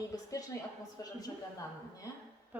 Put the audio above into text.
Bezpiecznej atmosferze przegadane, nie?